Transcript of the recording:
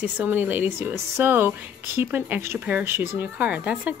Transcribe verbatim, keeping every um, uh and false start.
See so many ladies do it. So keep an extra pair of shoes in your car. That's like